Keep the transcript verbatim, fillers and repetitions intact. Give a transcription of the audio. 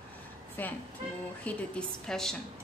fan to heat this passion.